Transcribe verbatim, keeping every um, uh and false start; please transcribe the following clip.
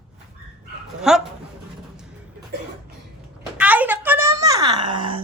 Hop! Ay, nako naman!